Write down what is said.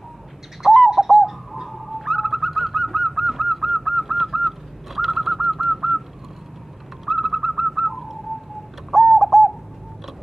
(no speech)